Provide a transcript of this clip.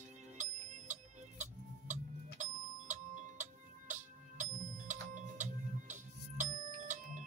(no speech)